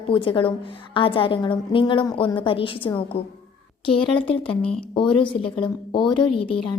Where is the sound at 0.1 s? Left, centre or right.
Centre.